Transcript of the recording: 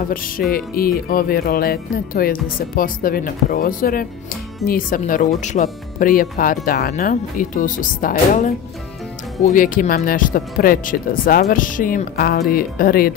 Završe i ove roletne, to je da se postave na prozore. Njih sam naručila prije par dana i tu su stajale. Uvijek imam nešto preče da završim, ali red.